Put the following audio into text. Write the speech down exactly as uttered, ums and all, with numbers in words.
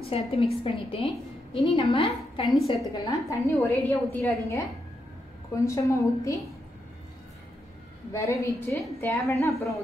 சேர்த்து மிக்ஸ் பண்ணிட்டேன். இனி நம்ம தண்ணி சேர்த்துக்கலாம். தண்ணி ஒரேடியாக ஊற்றிடாதீங்க, கொஞ்சமாக ஊற்றி வரவிட்டு தேவைன்னா அப்புறம்.